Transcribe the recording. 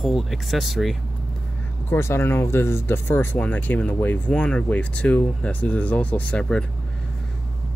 Whole accessory. Of course, I don't know if this is the first one that came in the wave 1 or wave 2. This is also separate.